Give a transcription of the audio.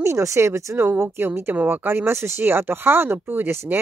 海の生物の動きを見てもわかりますし、あと、ハーのプーですね。